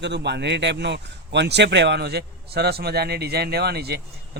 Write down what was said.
કરું, બાંધણી ટાઈપનો કોન્સેપ્ટ રહેવાનો છે. સરસ મજાની ડિઝાઇન રહેવાની છે.